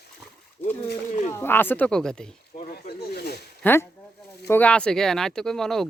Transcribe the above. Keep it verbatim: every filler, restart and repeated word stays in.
আছে তো কোগাতেই। হ্যাঁ, কোগা আছে কেন? আজ তো কই মনে।